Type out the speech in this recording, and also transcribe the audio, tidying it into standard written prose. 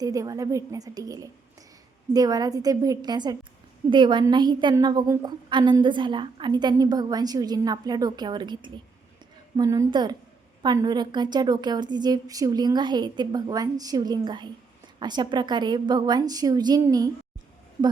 ते देवाला भेटण्यासाठी गेले. देवाला तिथे भेटण्यासाठी देवांनाही त्यांना बघून खूप आनंद झाला आणि त्यांनी भगवान शिवजींना आपल्या डोक्यावर घेतले. म्हणून तर पांडुरंगाच्या डोक्यावरती जे शिवलिंग आहे ते भगवान शिवलिंग आहे. अशा प्रकारे भगवान शिवजींनी.